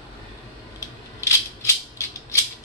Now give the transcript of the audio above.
(no speech)